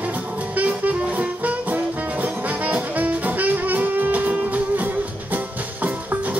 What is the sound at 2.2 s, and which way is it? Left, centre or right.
Brass instrument, right.